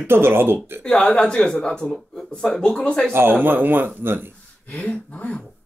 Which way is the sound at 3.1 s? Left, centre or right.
Right.